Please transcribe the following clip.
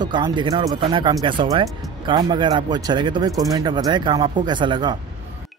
तो काम देखना और बताना काम कैसा हुआ है। काम अगर आपको अच्छा लगे तो भाई कमेंट में बताएं काम आपको कैसा लगा।